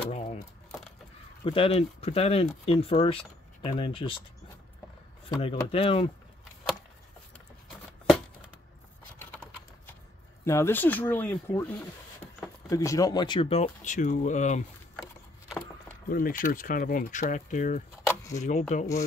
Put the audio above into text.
Wrong. Put that in first, and then just finagle it down. Now this is really important because you don't want your belt to, you want to make sure it's kind of on the track there where the old belt was.